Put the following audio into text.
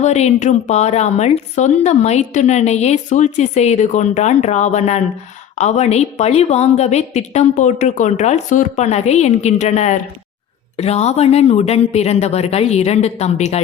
என்றும் பாராமல் சொந்த மைத்துனனையே சூழ்ச்சி செய்து கொன்றான் ராவணன். அவனை பழி வாங்கவே திட்டம் போட்டு கொன்றாள் சூர்பனகை என்கின்றனர். ராவணன் உடன் பிறந்தவர்கள் இரண்டு தம்பிகள்.